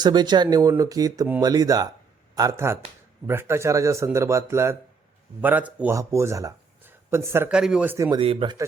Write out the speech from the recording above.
लोकसभेच्या निवडणुकीत मलिदा अर्थात भ्रष्टाचाराच्या संदर्भातला बराच उहापोह झाला, पण सरकारी व्यवस्थेमध्ये भ्रष्टाचार.